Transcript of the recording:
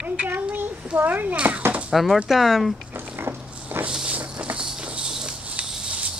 I'm jumping 4 now. One more time.